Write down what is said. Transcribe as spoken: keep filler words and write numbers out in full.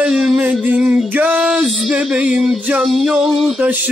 Gelmedin göz bebeğim, can yoldaşım.